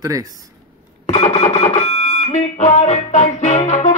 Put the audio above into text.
3. Mi 45.